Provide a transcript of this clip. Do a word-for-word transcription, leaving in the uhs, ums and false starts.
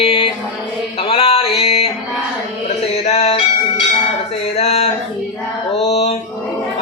కమలాలయే ప్రసీద ప్రసీద. ఓం.